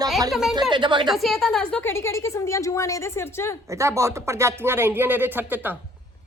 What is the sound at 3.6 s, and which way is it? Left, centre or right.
Speech, centre.